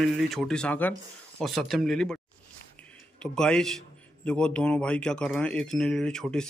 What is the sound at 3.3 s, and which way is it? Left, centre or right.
Speech, centre.